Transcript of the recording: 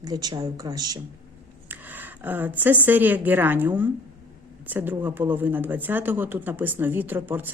Для чаю краще. Це серія Гераніум. Це друга половина 20-го. Тут написано вітро.